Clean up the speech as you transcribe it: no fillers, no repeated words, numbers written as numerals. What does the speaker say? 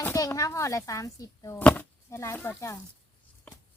เก่งห้าห่อละ30 โตได้หลายกว่าเจ้า